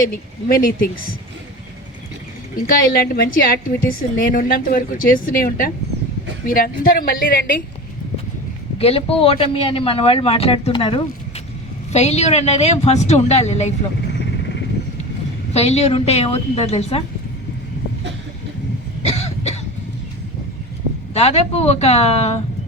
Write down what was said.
Many things. ఇంకా ఇలాంటి మంచి యాక్టివిటీస్ నేనున్నంత వరకు చేస్తూనే ఉంటా. మీరందరూ మళ్ళీ రండి. గెలుపు ఓటమి అని మన వాళ్ళు మాట్లాడుతున్నారు. ఫెయిల్యూర్ అన్నదే ఫస్ట్ ఉండాలి లైఫ్లో. ఫెయిల్యూర్ ఉంటే ఏమవుతుందో తెలుసా? దాదాపు ఒక